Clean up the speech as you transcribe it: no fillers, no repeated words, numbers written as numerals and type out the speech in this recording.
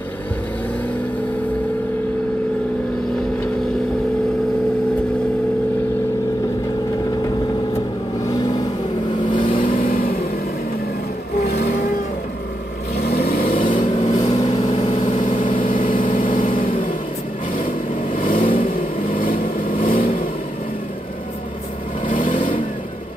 (no speech)